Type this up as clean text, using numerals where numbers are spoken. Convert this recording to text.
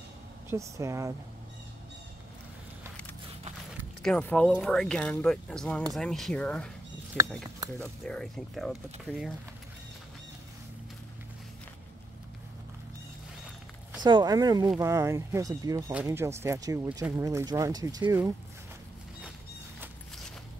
Just sad. It's gonna fall over again, but as long as I'm here, let's see if I can put it up there. I think that would look prettier. So I'm gonna move on. Here's a beautiful angel statue, which I'm really drawn to too.